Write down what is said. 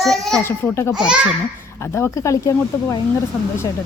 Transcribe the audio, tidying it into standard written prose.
Fashion ഫ്രൂട്ടൊക്കെ പറിച്ചു തന്നു. അത് അവൾക്ക് കളിക്കാൻ കൊടുത്തപ്പോൾ ഭയങ്കര സന്തോഷമായിട്ട്.